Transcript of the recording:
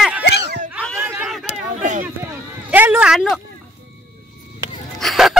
ए लु हान्नु।